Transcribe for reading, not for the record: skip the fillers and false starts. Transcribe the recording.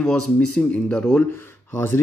Was missing in the roll, हाजिरी।